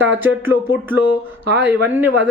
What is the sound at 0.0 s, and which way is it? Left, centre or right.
Speech, centre.